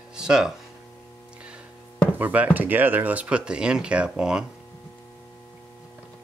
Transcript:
So we're back together. Let's put the end cap on.